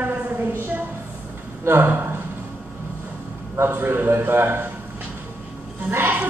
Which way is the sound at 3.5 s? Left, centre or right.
Right.